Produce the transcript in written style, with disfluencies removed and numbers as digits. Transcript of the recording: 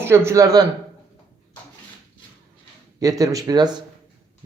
Çöpçülerden getirmiş biraz.